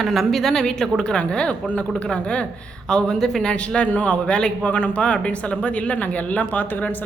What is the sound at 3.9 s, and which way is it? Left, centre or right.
Speech, left.